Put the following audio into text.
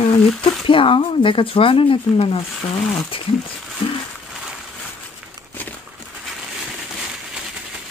유토피아. 내가 좋아하는 애들만 왔어. 어떻게.